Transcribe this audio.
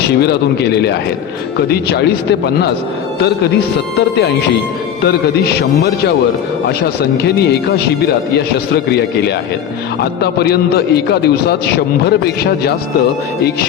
शिबिरातून केलेले आहेत. कधी 40 ते 50, तर कधी 70 ते 80, तर कधी 100च्या वर अशा संख्येने एका शिबिरात या शस्त्रक्रिया केल्या आहेत. आत्तापर्यंत एका दिवसात 100पेक्षा जास्त 100.